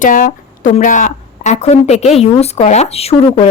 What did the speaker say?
এটা তোমরা এখন থেকে ইউজ করা শুরু করে।